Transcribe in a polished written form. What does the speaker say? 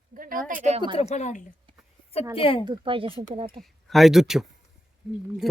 कुत्रं फडाडलं सत्य. दूध पाहिजे असेल त्याला आता. हाय, दूध ठेव.